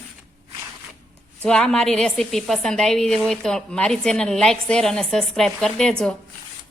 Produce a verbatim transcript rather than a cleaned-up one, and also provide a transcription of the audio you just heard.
જો આ મારી રેસીપી પસંદ આવી હોય તો મારી channel like, share અને સબસ્ક્રાઈબ કરી દેજો.